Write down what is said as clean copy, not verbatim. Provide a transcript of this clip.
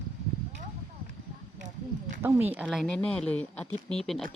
ต้องมีอะไรแน่ๆเลย อาทิตย์นี้เป็นอา